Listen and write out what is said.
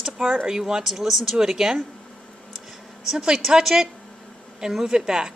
A part or you want to listen to it again, simply touch it and move it back.